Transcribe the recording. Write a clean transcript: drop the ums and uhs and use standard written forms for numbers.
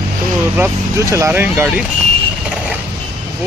तो रफ जो चला रहे हैं गाड़ी वो।